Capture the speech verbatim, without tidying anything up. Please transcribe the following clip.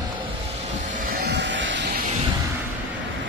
(no speech)